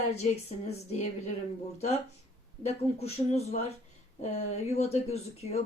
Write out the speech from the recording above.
Vereceksiniz diyebilirim burada. Bakın kuşunuz var. Yuvada gözüküyor.